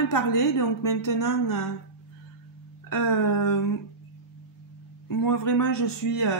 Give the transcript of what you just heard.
Parler, donc maintenant, moi vraiment je suis